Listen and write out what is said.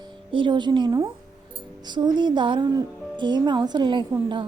ఈరోజు నేను సూది దారం ఏమి అవసరం లేకుండా.